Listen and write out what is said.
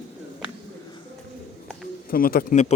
То ми так не.